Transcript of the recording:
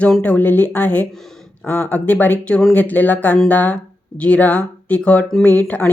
ठेवलेली आहे. अगदी बारीक चिरून घेतलेला कांदा, जिरा, तिखट, मीठ आणि.